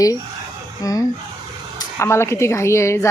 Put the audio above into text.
आम्हाला किती घाई आहे.